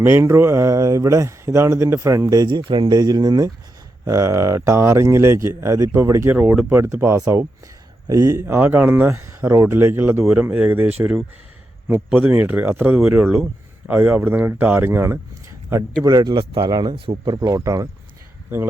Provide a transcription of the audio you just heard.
Main ഇവിടെ ഇതാണ് ഇതിന്റെ ഫ്രണ്ടേജിൽ നിന്ന് ടാറിങ്ങിലേക്ക്, അതായത് ഇപ്പോൾ ഇവിടേക്ക് റോഡ് ഇപ്പോൾ അടുത്ത് പാസ്സാവും. ആ കാണുന്ന റോഡിലേക്കുള്ള ദൂരം ഏകദേശം ഒരു 30 മീറ്റർ അത്ര ദൂരമേ ഉള്ളൂ. അത് അവിടെ നിന്ന് ടാറിങ്ങാണ്. അടിപൊളിയായിട്ടുള്ള സ്ഥലമാണ്, സൂപ്പർ പ്ലോട്ടാണ്. നിങ്ങൾ.